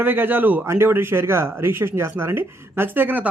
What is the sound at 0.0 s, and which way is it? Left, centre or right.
Speech, right.